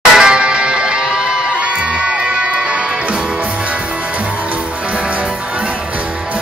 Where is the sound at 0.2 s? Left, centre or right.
Right.